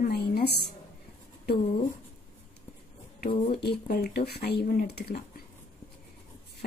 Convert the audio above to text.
Minus 2 2 equal to 5ன்னு எடுத்துக்கலாம்.